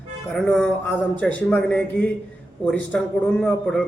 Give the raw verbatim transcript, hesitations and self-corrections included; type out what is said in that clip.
कारण आज आमची अशी मागणी आहे की वरिष्ठांकडून पडळ.